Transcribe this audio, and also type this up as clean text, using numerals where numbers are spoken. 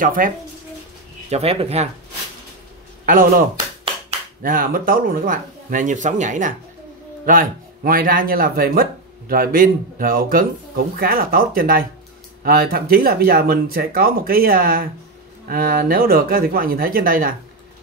Cho phép được ha. Alo alo. Mic tốt luôn rồi các bạn. Này, nhịp sóng nhảy nè. Rồi, ngoài ra như là về mic, rồi pin, rồi ổ cứng cũng khá là tốt trên đây. Thậm chí là bây giờ mình sẽ có một cái nếu được thì các bạn nhìn thấy trên đây nè.